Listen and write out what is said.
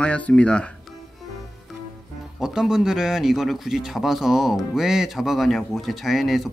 하였습니다. 어떤 분들은 이거를 굳이 잡아서 왜 잡아가냐고, 제 자연에서.